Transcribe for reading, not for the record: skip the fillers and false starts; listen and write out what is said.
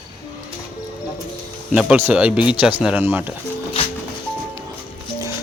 Nipples అవి బిగించేస్తున్నారు అనమాట.